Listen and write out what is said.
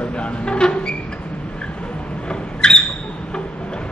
Down in there.